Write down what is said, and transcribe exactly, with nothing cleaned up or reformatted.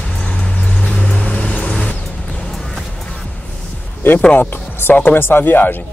E pronto, só começar a viagem.